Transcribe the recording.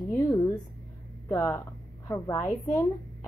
Use the Horizon.